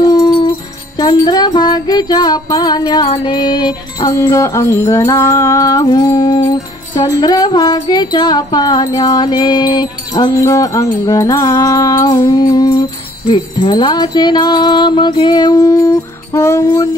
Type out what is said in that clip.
चंद्रभागेच्या पाण्याने अंग अंग नाहू, चंद्रभागेच्या पाण्याने अंग अंग नाहू, विठ्ठलाचे नाम घेऊ होऊन.